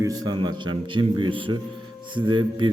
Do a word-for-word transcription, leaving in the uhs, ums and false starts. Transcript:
Büyüsü anlatacağım. Cin büyüsü size bir